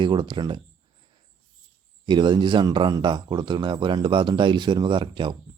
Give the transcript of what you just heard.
കൊടുത്തിട്ടുണ്ട്. 20 ഇഞ്ച് സെൻറ്ററാണ് കേട്ടോ കൊടുത്തിട്ടുണ്ട്. അപ്പോൾ രണ്ട് ഭാഗത്തും ടൈൽസ് വരുമ്പോൾ കറക്റ്റ് ആവും.